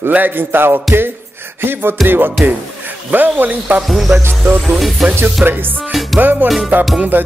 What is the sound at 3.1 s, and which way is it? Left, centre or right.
Speech, right.